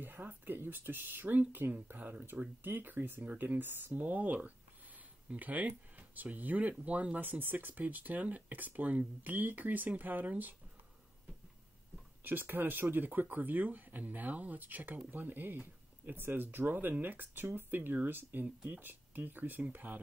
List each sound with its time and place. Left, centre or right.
0.0 s speech: right
12.2 s speech: right